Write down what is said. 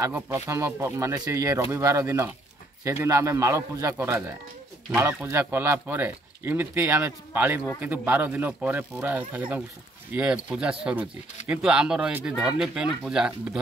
ଆଗ ପ୍ରଥମ ମାନେ ସେ ଇଏ ରବିବାର ଦିନ, ସେଦିନ ଆମେ ମାଳ ପୂଜା କରାଯାଏ। ମାଳ ପୂଜା କଲା ପରେ ଏମିତି ଆମେ ପାଳିବୁ, କିନ୍ତୁ 12 ଦିନ ପରେ ପୁରା ଏକଦମ ଇଏ ପୂଜା ସରୁଛି। କିନ୍ତୁ ଆମର ଏଠି ଧରଣୀ ପେନୁ ପୂଜା।